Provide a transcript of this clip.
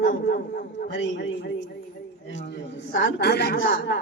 మరి సానుకూలంగా.